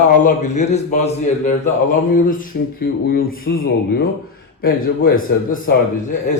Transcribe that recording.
Alabiliriz, bazı yerlerde alamıyoruz çünkü uyumsuz oluyor. Bence bu eserde sadece.